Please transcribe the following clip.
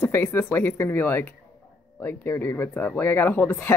To face this way, he's gonna be like, yo, dude, what's up? Like, I gotta hold his head.